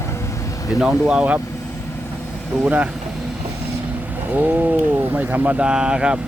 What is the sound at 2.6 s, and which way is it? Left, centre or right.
Speech, centre.